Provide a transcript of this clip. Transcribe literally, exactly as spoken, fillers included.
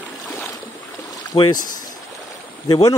Pues de buenos.